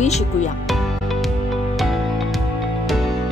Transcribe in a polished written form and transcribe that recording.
शिकूया.